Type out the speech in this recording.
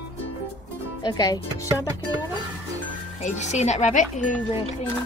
Okay, shine back in the rabbit. Hey, you seen that rabbit who we're cleaning?